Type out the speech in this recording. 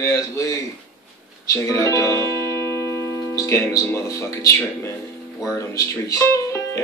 Ass weed. Check it out, dog. This game is a motherfucking trip, man. Word on the streets.